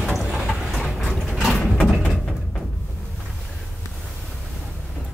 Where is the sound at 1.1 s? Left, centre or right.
Centre.